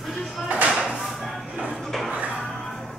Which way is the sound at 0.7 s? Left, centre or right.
Right.